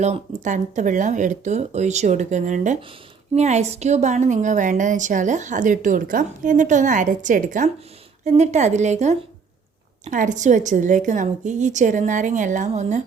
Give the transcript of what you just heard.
തണുത്ത വെള്ളം എടുത്ത് ഒഴിച്ചു കൊടുക്കുന്നുണ്ട്. ഇനി ഐസ് ക്യൂബാണ് നിങ്ങൾ വേണ്ടതെന്ന് വെച്ചാൽ അതിട്ട് കൊടുക്കാം. എന്നിട്ടൊന്ന് അരച്ചെടുക്കാം. എന്നിട്ട് അതിലേക്ക് അരച്ച് വെച്ചതിലേക്ക് നമുക്ക് ഈ ചെറുനാരങ്ങ എല്ലാം ഒന്ന്